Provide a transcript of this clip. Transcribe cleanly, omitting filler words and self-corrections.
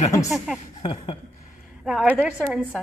Now, are there certain